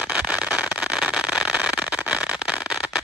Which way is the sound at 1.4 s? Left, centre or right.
Centre.